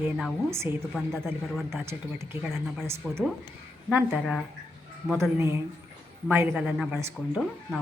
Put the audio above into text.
ನಾವು ಸೇತುಬಂಧದಲ್ಲಿ ಬರುವಂಥ ಚಟುವಟಿಕೆಗಳನ್ನು ಬಳಸ್ಬೋದು. ನಂತರ ಮೊದಲನೇ ಮೈಲ್ಗಲ್ಲನ್ನು ಬಳಸ್ಕೊಂಡು ನಾವು.